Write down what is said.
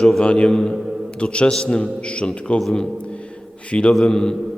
Doczesnym, szczątkowym, chwilowym.